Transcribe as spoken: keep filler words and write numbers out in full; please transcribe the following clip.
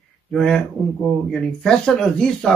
जो हैं उनको, यानी फैसल अजीज़ साहब।